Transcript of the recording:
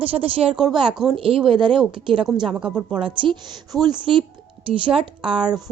সাথে শেয়ার করব এখন এই ওয়েদারে ওকে কীরকম জামা কাপড় পরাচ্ছি। Full sleeve T shirt আর।